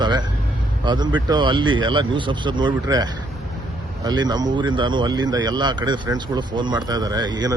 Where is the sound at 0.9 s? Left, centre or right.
Centre.